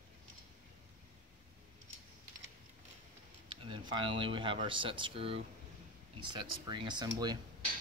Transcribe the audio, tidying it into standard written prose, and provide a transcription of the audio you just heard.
And then finally we have our set screw and set spring assembly.